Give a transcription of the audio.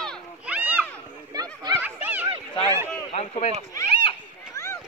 Time, man, come in.